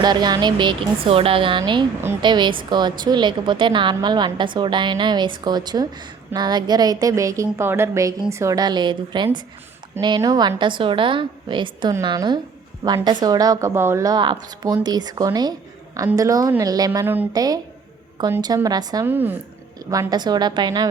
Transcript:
కానీ baking soda కానీ ఉంటే వేసుకోవచ్చు, లేకపోతే నార్మల్ వంట సోడా అయినా వేసుకోవచ్చు. నా దగ్గర అయితే baking powder, baking soda లేదు ఫ్రెండ్స్. నేను వంట సోడా వేస్తున్నాను. వంట సోడా ఒక బౌల్లో హాఫ్ స్పూన్ తీసుకొని అందులో లెమన్ ఉంటే కొంచెం రసం వంట సోడా పైన.